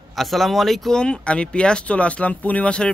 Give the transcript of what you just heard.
আসসালামু আলাইকুম, আমি পিয়াস চলে আসলাম পূর্ণিমা শাড়ির।